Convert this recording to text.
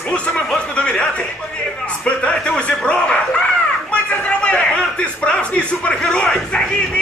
Вусами можна довіряти. Спитайте у Зіброва. Ми це зробили! Тепер ти справжній супергерой! Загін.